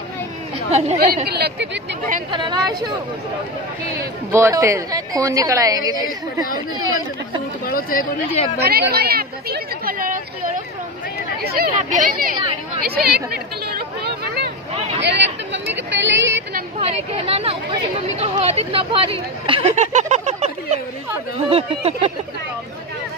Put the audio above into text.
और इनकी लगती भी इतनी भयंकर है ना आशु कि बहुत तेज खून निकल आएंगे फिर। एक मिनट क्लोरोफॉर्म है ना, एक तो मम्मी के पहले ही इतना भारी कहना ना, ऊपर से मम्मी का हाथ इतना भारी।